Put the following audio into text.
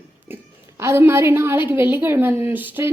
அது மாதிரி நாளைக்கு வெள்ளிக்கிழமை.